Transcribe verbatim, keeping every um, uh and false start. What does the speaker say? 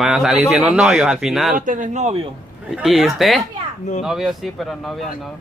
Van a salir siendo novios al final. ¿Y vos tenés novio? ¿Y usted? No. Novio sí, pero novia no.